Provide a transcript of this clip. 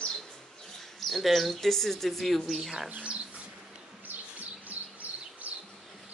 And then this is the view we have.